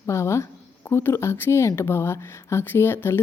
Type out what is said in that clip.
బావా కూతురు అక్షయ అంట బావా. అక్షయ తల్లి.